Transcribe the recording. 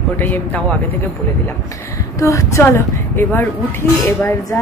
ওটাই আমি তাও আগে থেকে বলে দিলাম। তো চলো এবার উঠি, এবার যাই।